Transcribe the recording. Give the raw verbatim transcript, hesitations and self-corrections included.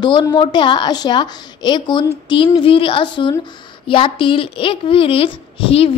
दोन मोठ्या अशा एकूण तीन विहिरी असून यातील एक विहिरीत ही.